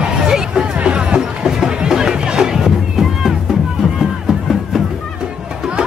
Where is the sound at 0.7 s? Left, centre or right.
Right; by 4.8 s centre.